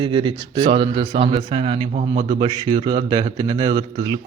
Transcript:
സ്വീകരിച്ചിട്ട് സ്വാതന്ത്ര്യ സമര സേനാനി മുഹമ്മദ് ബഷീർ അദ്ദേഹത്തിന്റെ നേതൃത്വത്തിൽ.